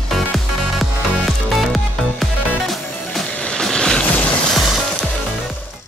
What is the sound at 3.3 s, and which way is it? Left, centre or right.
Music, centre.